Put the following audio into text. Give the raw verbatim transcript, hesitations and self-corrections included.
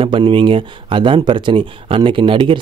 பண்ணுவீங்க? அதான் பிரச்சனை. அன்னைக்கு நடிகர்.